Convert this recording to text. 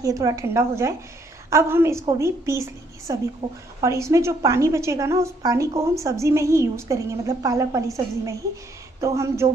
ये थोड़ा ठंडा हो जाए। अब हम इसको भी पीस लेंगे सभी को, और इसमें जो पानी बचेगा ना उस पानी को हम सब्ज़ी में ही यूज़ करेंगे, मतलब पालक वाली सब्ज़ी में ही। तो हम जो